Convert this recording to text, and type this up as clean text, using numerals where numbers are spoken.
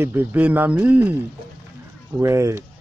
Bébé Nami. Ouais.